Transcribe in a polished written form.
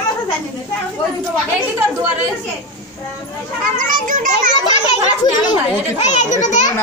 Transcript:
এই দুটো দুয়ারে। এই দুটো দে।